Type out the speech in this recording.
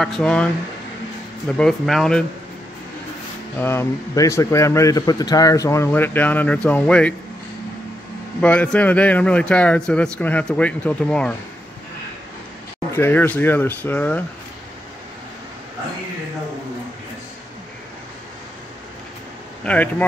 On. They're both mounted. Basically, I'm ready to put the tires on and let it down under its own weight. But it's the end of the day and I'm really tired, so that's going to have to wait until tomorrow. Okay, here's the other side. I needed to know what we want, yes. All right, tomorrow.